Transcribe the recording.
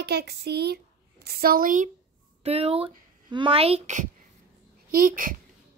XC, Sully, Boo, Mike, Eek.